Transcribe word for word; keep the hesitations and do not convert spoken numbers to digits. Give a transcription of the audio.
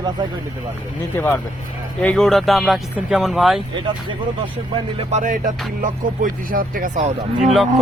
বাছাই করে নিতে পারবে। নিতে পারবে। এই গরুটার দাম রাখিছেন কেমন ভাই? এটা যে কোনো দর্শক ভাই নিলে পারে, এটা তিন লক্ষ পঁয়ত্রিশ হাজার টাকা চাওয়া দাম। তিন লক্ষ।